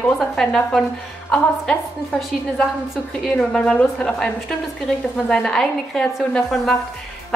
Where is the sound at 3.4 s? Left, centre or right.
Centre.